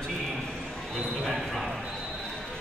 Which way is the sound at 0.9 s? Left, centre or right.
Centre.